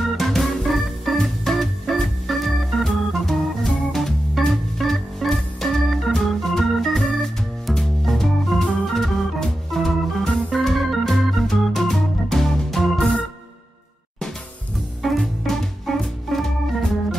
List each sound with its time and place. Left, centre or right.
0.2 s organ: centre
15.0 s music: centre